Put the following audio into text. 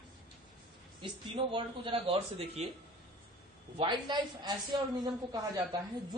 इस तीनों वर्ड को जरा गौर से देखिए। वाइल्ड लाइफ ऐसे ऑर्गेनिज्म को कहा जाता है जो